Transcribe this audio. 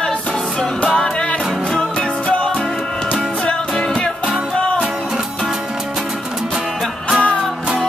Somebody who took this door. Tell me if I'm wrong. Now I'm